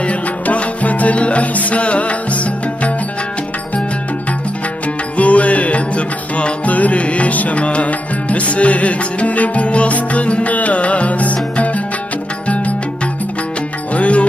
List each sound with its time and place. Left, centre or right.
0.0 s music: left
5.1 s music: left